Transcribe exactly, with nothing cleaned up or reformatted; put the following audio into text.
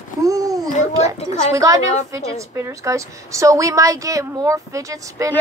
Ooh, look at this. We got new fidget spinners, guys. So we might get more fidget spinners.